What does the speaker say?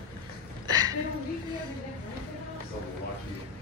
They don't leave here, they get.